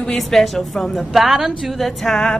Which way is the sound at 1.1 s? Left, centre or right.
Centre.